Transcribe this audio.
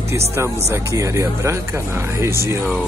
Estamos aqui em Areia Branca, na região